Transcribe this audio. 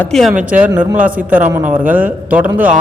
மத்திய அமைச்சர் நிர்மலா சீதாராமன் அவர்கள் தொடர்ந்து